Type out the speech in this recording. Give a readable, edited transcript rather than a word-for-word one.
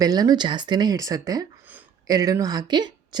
ಬೆಲ್ಲನೂ ಜಾಸ್ತಿನೇ ಹಿಡ್ಸತ್ತೆ. ಎರಡನ್ನೂ ಹಾಕಿ.